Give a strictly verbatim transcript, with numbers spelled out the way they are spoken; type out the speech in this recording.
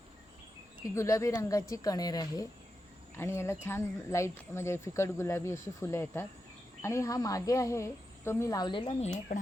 ही गुलाबी रंगाची कणेर आहे आणि याला छान लाईट म्हणजे फिकट गुलाबी अशी फुलं येतात. आणि हा मागे आहे तो मी लावलेला नाही आहे, पण.